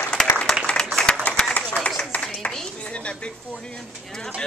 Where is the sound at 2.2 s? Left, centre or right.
Centre.